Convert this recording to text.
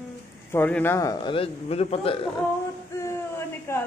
Sorry ना, अरे मुझे पता है। बहुत निकाल।